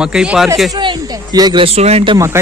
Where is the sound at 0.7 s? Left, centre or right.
Centre.